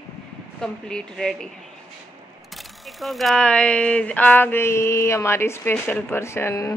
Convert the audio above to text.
Complete ready है। देखो guys, आ गई हमारी स्पेशल पर्सन।